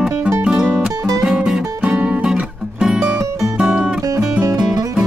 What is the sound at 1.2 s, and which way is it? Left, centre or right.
Music, centre.